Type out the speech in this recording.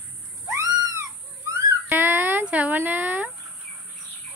যাব না।